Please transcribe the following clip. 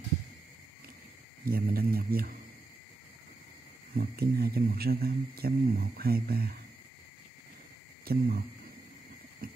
Giờ mình đăng nhập vô 192.168.123.1.